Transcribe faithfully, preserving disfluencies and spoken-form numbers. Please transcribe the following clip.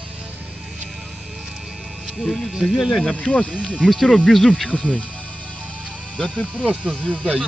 Сергей Леонидович, а почему у вас мастерок без зубчиков? Да ты просто звезда.